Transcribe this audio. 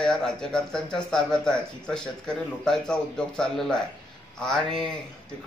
या राज्यकर्त्यांच्याच ताब्यात आहेत. इथं शेतकरी लुटायचा उद्योग चाललेला आहे आणि तिकडं.